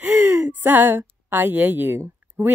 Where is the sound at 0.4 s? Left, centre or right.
Right.